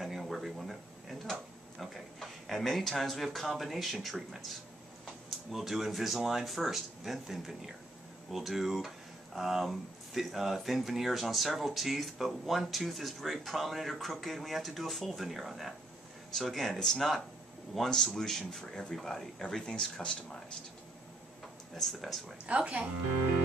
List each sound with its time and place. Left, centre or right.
0.0 s a sound: centre
5.5 s a man's voice: centre
21.7 s speech: centre
22.5 s speech: right